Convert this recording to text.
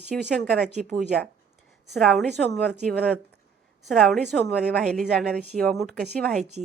शिवशंकराची पूजा, श्रावणी सोमवारची व्रत, श्रावणी सोमवारी वाहिली जाणारी शिवामूठ कशी व्हायची.